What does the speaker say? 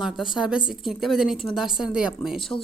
Serbest etkinlikte beden eğitimi derslerini de yapmaya çalışıyorum.